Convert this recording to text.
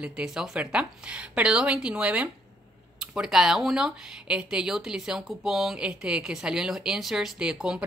Esa oferta, pero $2.29 por cada uno. Yo utilicé un cupón que salió en los inserts de compra.